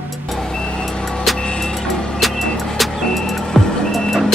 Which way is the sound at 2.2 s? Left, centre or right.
Centre.